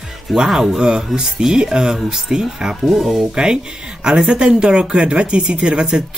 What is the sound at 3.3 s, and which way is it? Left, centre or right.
Speech, centre.